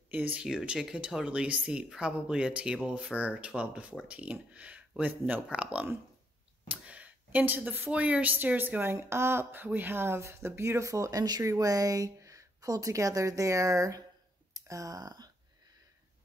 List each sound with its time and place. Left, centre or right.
0.1 s speech: right
0.5 s speech: centre; by 8.9 s right
8.9 s speech: right
11.4 s speech: right